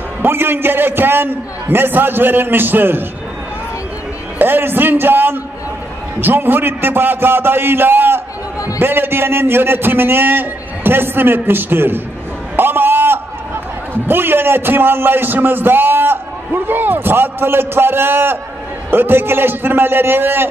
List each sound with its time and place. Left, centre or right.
0.2 s a man's voice: right
4.4 s a man's voice: right
12.5 s a sound: right
13.9 s a man's voice: right